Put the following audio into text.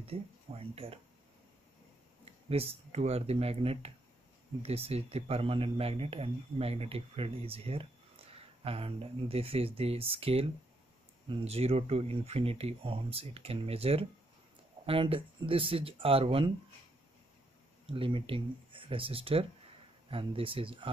The pointer. These two are the magnet. This is the permanent magnet and magnetic field is here, and this is the scale, 0 to infinity ohms it can measure, and this is R1 limiting resistor, and this is